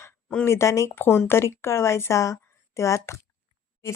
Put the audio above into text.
मग निदान एक फोन तरी कळवायचा. तेव्हा.